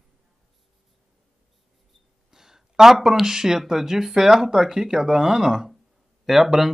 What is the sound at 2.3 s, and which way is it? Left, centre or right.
Speech, centre.